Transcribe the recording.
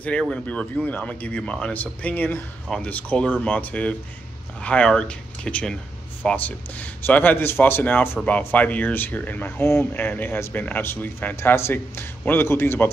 Today we're going to be reviewing, I'm going to give you my honest opinion on this Kohler Motiv High Arc kitchen faucet. So I've had this faucet now for about 5 years here in my home, and it has been absolutely fantastic. One of the cool things about